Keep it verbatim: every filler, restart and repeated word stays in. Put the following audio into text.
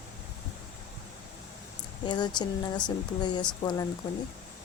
ఏదో చిన్నగా సింపుల్గా చేసుకోవాలనుకొని.